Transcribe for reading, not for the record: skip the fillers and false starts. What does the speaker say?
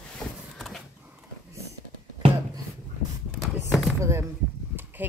This cup. This is for them.